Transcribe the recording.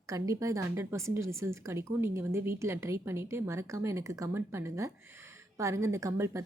கண்டிப்பாக இது 100% ரிசல்ட்ஸ் கிடைக்கும். நீங்கள் வந்து வீட்டில் ட்ரை பண்ணிவிட்டு மறக்காமல் எனக்கு கமெண்ட் பண்ணுங்கள். பாருங்கள், இந்த கம்மல்.